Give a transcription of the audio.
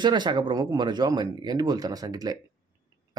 शिवसेना शाखा प्रमुख मनोज वामन यांनी बोलताना सांगितलंय.